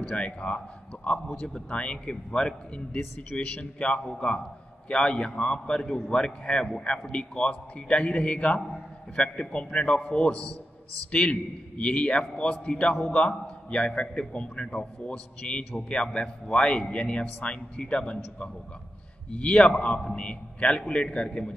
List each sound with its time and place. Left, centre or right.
0.1 s a man's voice: left